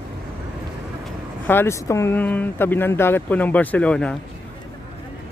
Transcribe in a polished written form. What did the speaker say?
Halos itong tabi ng dagat po ng Barcelona.